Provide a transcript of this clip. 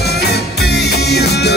It be.